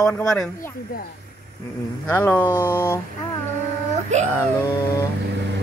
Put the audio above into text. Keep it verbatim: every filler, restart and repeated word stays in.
Kemarin? Iya. Sudah. Mm-mm. Halo. Halo. Halo.